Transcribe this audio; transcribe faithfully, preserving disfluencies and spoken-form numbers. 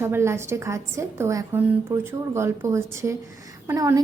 সবার লাস্টে খাচ্ছে। তো এখন প্রচুর গল্প হচ্ছে, মানে অনেক।